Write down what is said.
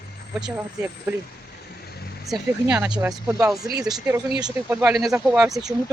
Почала оце як, блін, ця фігня почалась, в підвал злізеш, і ти розумієш, що ти в підвалі не заховався. Чому?